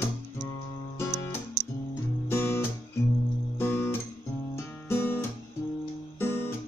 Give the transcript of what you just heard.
(no speech)